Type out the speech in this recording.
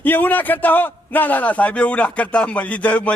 એવું ના કરતા હો. ના ના ના સાહેબ, એવું ના કરતા, મરી જાય.